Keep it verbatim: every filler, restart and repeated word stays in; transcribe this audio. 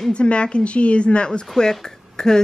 Into mac and cheese, and that was quick because